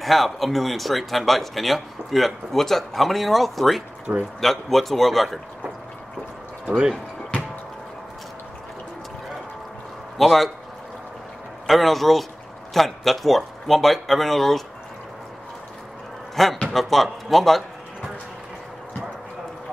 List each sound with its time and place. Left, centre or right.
0.0 s speech: centre
6.6 s speech: centre
10.1 s speech: centre
11.6 s speech: centre
16.4 s speech: centre